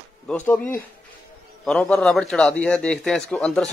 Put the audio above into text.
दोस्तों अभी परों पर रबड़ चढ़ा दी है, देखते हैं इसको अंदर।